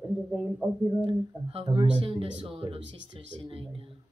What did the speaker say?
In the veil of Veronica. Have mercy on the soul of Sister Zenaida.